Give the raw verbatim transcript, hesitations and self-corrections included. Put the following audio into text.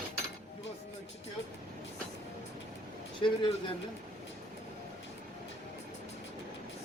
Yuvasından çıkıyor. Çeviriyoruz elini.